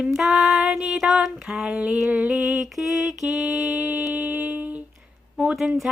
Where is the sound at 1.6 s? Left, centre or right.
Centre.